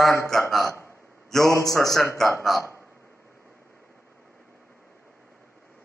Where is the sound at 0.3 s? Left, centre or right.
Centre.